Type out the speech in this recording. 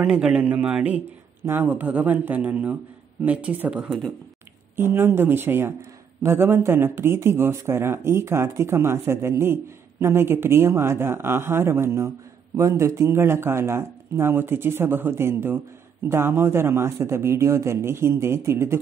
ಅರ್ಪಣೆಗಳನ್ನು ಮಾಡಿ ನಾವು ಭಗವಂತನನ್ನು ಮೆಚ್ಚಿಸಬಹುದು. ಇನ್ನೊಂದು ವಿಷಯ, ಭಗವಂತನ ಪ್ರೀತಿಗೋಸ್ಕರ ಈ ಕಾರ್ತಿಕ ಮಾಸದಲ್ಲಿ ನಮಗೆ ಪ್ರಿಯವಾದ ಆಹಾರವನ್ನು ಒಂದು ತಿಂಗಳ ಕಾಲ ನಾವು ತ್ಯಜಿಸಬಹುದೆಂದು ದಾಮೋದರ ಮಾಸದ ವಿಡಿಯೋದಲ್ಲಿ ಹಿಂದೆ ತಿಳಿದು.